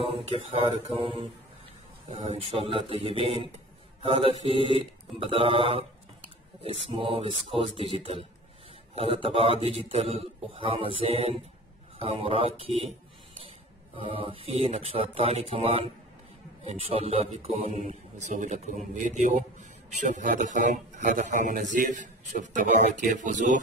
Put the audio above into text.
كيف حالكم؟ إن شاء الله طيبين. هذا في بضاعة اسمه فيسكوز digital، هذا تبع digital وخامة زين، خامة راكي. في نقشات تاني كمان إن شاء الله بيكون بسوي لكم فيديو. شوف هذا خام، هذا خام نظيف، شوف تبعه كيف وضوح.